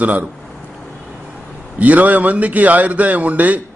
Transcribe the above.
20 మందికి ఆయుర్దాయం ఉండి.